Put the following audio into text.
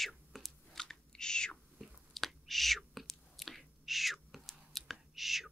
Shoop, shoop, shoop, shoop, shoop.